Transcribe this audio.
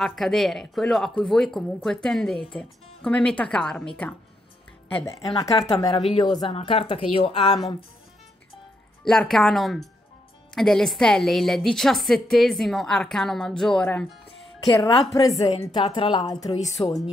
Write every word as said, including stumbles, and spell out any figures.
Accadere, quello a cui voi comunque tendete come meta karmica. Eh beh, è una carta meravigliosa, una carta che io amo. L'arcano delle stelle, il diciassettesimo arcano maggiore, che rappresenta tra l'altro i sogni.